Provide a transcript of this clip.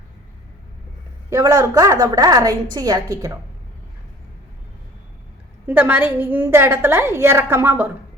எவ்வளோ இருக்கோ அதை விட அரை இன்ச்சு இறக்கிக்கிறோம். இந்த மாதிரி இந்த இடத்துல இறக்கமாக வரும்.